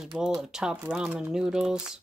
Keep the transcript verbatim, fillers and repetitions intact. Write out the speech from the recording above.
Bowl of top ramen noodles.